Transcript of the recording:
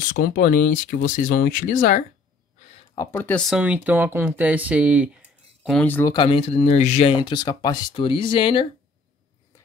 Os componentes que vocês vão utilizar. A proteção então acontece aí com o deslocamento de energia entre os capacitores Zener.